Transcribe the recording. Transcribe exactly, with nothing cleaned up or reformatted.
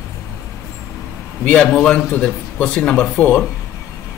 We are moving to the question number four.